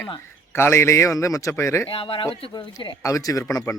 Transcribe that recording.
காலையிலேயே வந்து மொச்சப்பயிறு அவிச்சு விற்பனை.